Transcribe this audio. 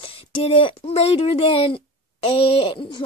did it later than a.